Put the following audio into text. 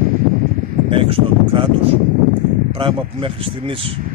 Με έξοδο του κράτους, πράγμα που μέχρι στιγμής.